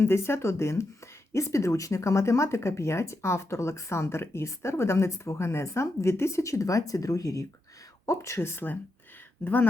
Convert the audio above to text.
71 із підручника "Математика 5", автор Олександр Істер, видавництво "Генеза", 2022 рік. Обчисли. 12.